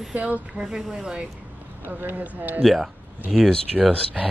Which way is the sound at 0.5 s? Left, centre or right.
Centre.